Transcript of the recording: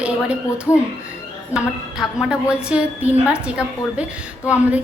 এবারে প্রথম আমার ঠাকুমাটা বলছে 3বার চেক আপ করবে, তো আমাদের।